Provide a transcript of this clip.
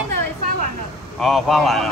的发完了。哦，发完了。